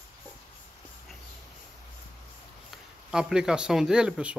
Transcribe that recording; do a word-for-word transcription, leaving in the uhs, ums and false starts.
A aplicação dele, pessoal.